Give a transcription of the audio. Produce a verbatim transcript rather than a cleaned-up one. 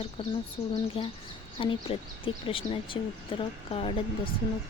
करणं सोडून द्या आणि प्रत्येक प्रश्नाचे उत्तरं काढत बसू नका.